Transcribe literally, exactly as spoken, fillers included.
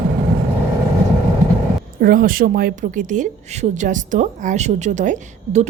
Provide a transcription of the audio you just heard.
রহস্যময় প্রকৃতির সূর্যাস্ত আর সূর্যোদয় দুটো।